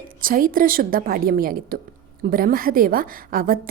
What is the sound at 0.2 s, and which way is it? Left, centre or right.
A woman's voice, right.